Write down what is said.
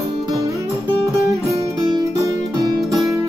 (no speech)